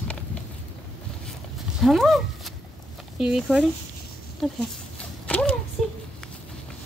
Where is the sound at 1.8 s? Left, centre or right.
Centre.